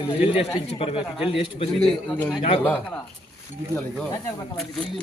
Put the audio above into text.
ಜಲ್ಲಿ ಎಷ್ಟು ಇಂಚು ಬರಬೇಕು? ಜಲ್ಲಿ ಎಷ್ಟು ಬಂದಿದೆ? ಈಗ ಇದೆಯಲ್ಲ, ಇದು.